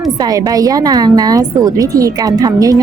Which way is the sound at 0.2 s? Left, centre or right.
Centre.